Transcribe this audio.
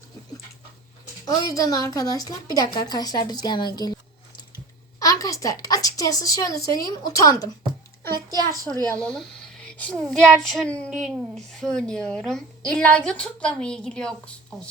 O yüzden arkadaşlar, bir dakika arkadaşlar, biz hemen geliyoruz. Arkadaşlar, açıkçası şöyle söyleyeyim, utandım. Evet, diğer soruyu alalım. Şimdi diğer soruyu söylüyorum. İlla YouTube'la mı ilgili yok?